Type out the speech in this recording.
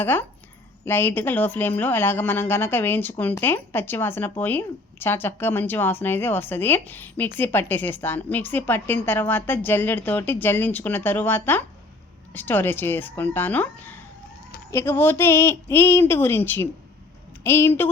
లైట్గా లో ఫ్లేమ్లో ఇలాగ మనం కనుక వేయించుకుంటే పచ్చి వాసన పోయి చాలా చక్కగా మంచి వాసన అయితే వస్తుంది. మిక్సీ పట్టేసేస్తాను. మిక్సీ పట్టిన తర్వాత జల్లెడతోటి జల్లించుకున్న తరువాత స్టోరేజ్ చేసుకుంటాను. ఇకపోతే ఈ ఇంటి గురించి.